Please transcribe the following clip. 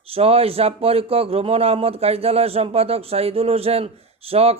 সহ হিসাব পরীক্ষক রুমন আহমদ, কার্যালয় সম্পাদক সাইদুল হোসেন, সহ।